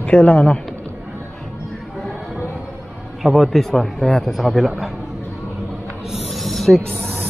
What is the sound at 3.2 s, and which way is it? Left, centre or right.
A man's voice, centre.